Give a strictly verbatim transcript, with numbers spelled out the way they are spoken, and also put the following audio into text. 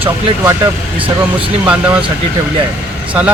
Chocolate वाटप ही सर्व मुस्लिम बांधवांसाठी ठेवली आहे. सलाम.